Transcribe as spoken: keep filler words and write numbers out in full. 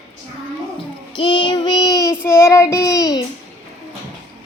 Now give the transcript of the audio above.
Kiwi, શેરડી.